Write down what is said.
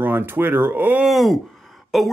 On Twitter. Oh,